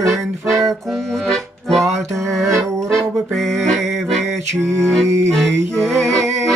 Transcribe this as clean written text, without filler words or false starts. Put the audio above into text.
Făcut cu al tău rob pe vecie.